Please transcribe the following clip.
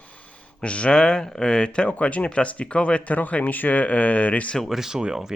że te okładziny plastikowe trochę mi się rysują.